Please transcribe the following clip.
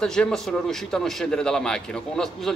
Stratagemma sono riuscito a non scendere dalla macchina, con una scusa.